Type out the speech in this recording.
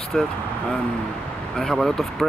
And I have a lot of pressure.